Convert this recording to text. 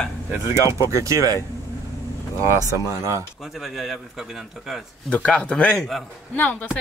Deixa eu desligar um pouco aqui, velho. Nossa, mano, ó. Quando você vai viajar pra ficar cuidando da tua casa? Do carro também? Vamos. Não, da